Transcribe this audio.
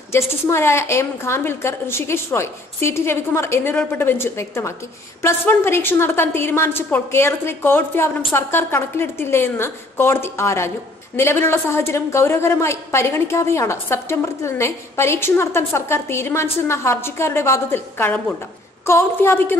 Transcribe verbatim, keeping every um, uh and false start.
ജസ്റ്റിസുമാരായ M Khanwilkar, Hrishikesh Roy, C T Ravikumar എന്നിവരുൾപ്പെട്ട bench വ്യക്തമാക്കി. Plus one പരീക്ഷ നടത്താൻ തീരുമാനിച്ചപ്പോൾ കേരളത്തിലെ കോവിഡ് വ്യാപനം സർക്കാർ കണക്കിലെടുത്തില്ലേയെന്ന് കോടതി ആരാഞ്ഞു. നിലവിലുള്ള സാഹചര്യം ഗൌരവകരമായി പരിഗണിക്കാതെയാണ് സെപ്റ്റംബറിൽ തന്നെ പരീക്ഷ നടത്താൻ സർക്കാർ തീരുമാനിച്ചതെന്ന ഹർജിക്കാരുടെ വാദത്തിൽ കഴമ്പുണ്ട്. കോവിഡ് വ്യാപിക്കുന്ന